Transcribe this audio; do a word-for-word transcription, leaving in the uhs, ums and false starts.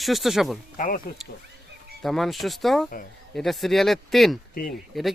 সুস্থ সবল। তামার সুস্থ। তামান সুস্থ। হ্যাঁ। এটা সিরিয়ালের তিন। তিন। এটা।